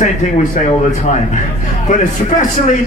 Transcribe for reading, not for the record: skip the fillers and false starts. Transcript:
Same thing we say all the time, but especially.